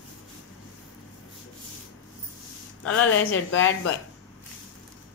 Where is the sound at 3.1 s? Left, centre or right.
Left.